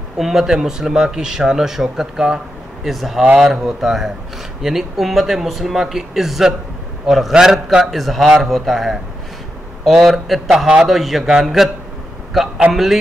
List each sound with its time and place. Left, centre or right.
0.2 s speech: centre
12.7 s a man's voice: right